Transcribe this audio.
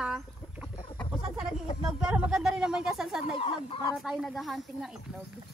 Kung saan sa naging itlog, pero maganda rin naman kasi saan na itlog para tayo nag-hunting ng itlog.